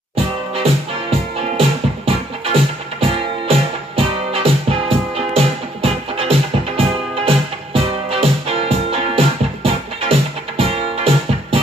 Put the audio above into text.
(no speech)